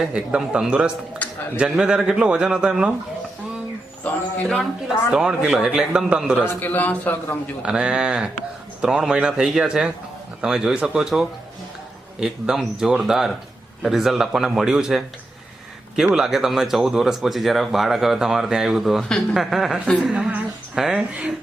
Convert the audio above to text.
એકદમ તંદુરસ્ત. જન્મે ત્યારે કેટલો વજન હતો એમનો? 3 કિલો. 3 કિલો, એટલે એકદમ તંદુરસ્ત. 3 કિલો 100 ગ્રામ જેવું. અને 3 મહિના થઈ ગયા છે. તમે જોઈ શકો છો, એકદમ જોરદાર રિઝલ્ટ આપણને મળ્યું છે. કેવું લાગે તમને 14 વર્ષ પછી જ્યારે બાળક હવે તમારે ત્યાં આવ્યું તો? હે?